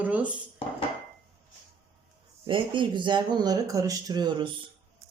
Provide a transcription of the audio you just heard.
Ve bir güzel bunları karıştırıyoruz.